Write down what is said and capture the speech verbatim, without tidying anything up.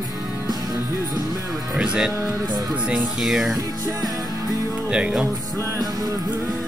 Where is it? It's in here. There you go.